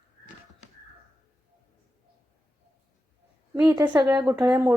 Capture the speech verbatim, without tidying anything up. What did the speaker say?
मी इथे सगळ्या गुठळ्या मोड.